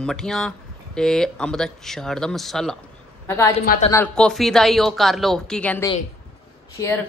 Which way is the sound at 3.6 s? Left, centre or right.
Left.